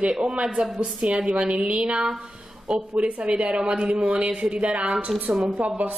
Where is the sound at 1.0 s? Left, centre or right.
Right.